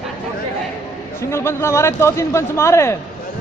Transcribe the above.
Single पंच ना मारे, 2-3 पंच मारे।